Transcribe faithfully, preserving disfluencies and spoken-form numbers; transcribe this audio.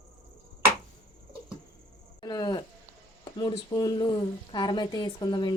మనం మూడు స్పూన్లు కారం అయితే వేసుకుందామండి.